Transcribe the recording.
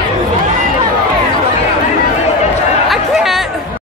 I can't.